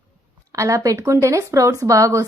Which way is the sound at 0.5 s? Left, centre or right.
Right.